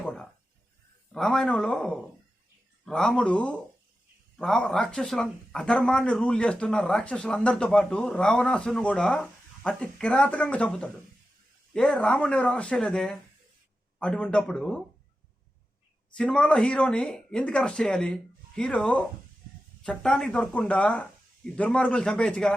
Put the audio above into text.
కూడా రామాయణంలో రాముడు రాక్షసుల అధర్మాన్ని రూల్ చేస్తున్న రాక్షసులందరితో పాటు రావణాసురుని కూడా అతి కిరాతకంగా చంపుతాడు. ఏ రాముడిని ఎవరు అరెస్ట్ చేయలేదే? అటువంటప్పుడు సినిమాలో హీరోని ఎందుకు అరెస్ట్ చేయాలి? హీరో చట్టానికి దొరకకుండా ఈ దుర్మార్గులు చంపేయచ్చుగా.